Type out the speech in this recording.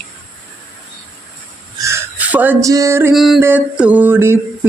ഫജ്റിന്റെ തുടിപ്പിൽ.